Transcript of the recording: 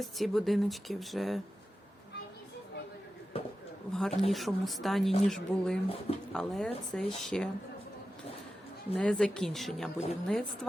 Ці будиночки вже в гарнішому стані, ніж були, але це ще не закінчення будівництва.